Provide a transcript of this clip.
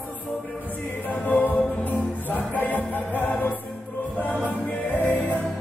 Sobre o tirador, já caía carregado ao centro da mangueira.